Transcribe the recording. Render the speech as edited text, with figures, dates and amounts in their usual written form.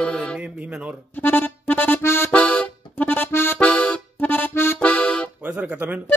De mi menor. Puede ser acá también.